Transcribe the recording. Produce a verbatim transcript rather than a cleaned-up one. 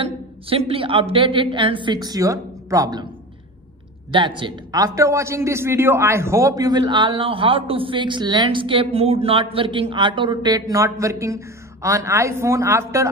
Simply update it and fix your problem. That's it. After watching this video, I hope you will all know how to fix landscape mode not working, auto rotate not working on iPhone after.